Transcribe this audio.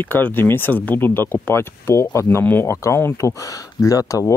И каждый месяц буду докупать по одному аккаунту для того,